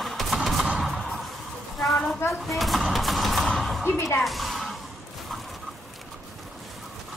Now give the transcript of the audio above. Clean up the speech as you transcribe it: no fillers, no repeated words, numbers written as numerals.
Give me that.